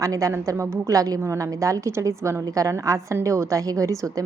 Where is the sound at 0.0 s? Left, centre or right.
Right.